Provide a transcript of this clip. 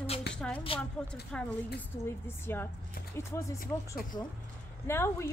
Age time, one potter family used to live this yard. It was his workshop room. Now we